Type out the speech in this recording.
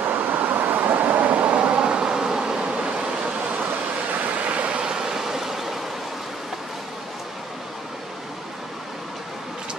(no speech)